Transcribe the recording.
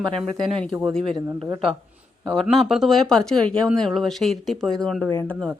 പറയുമ്പോഴത്തേനും എനിക്ക് കൊതി വരുന്നുണ്ട് കേട്ടോ. ഒരെണ്ണം അപ്പുറത്ത് പോയാൽ പറിച്ച് കഴിക്കാവുന്നേ ഉള്ളൂ, പക്ഷേ ഇരുട്ടിപ്പോയത് കൊണ്ട് വേണ്ടെന്ന് വെക്കാം.